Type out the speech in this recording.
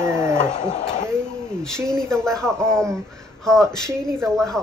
Okay. She ain't even let her